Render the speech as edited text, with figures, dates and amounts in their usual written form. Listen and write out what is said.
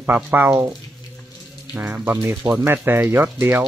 ป่าเป้านะ บ่มีฝนแม้แต่หยดเดียว